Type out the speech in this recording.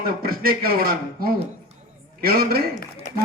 ಒಂದು ಪ್ರಶ್ನೆ ಕೇಳೋಣ. ಹೌದು. ಕೇಳೋಣ್ರಿ.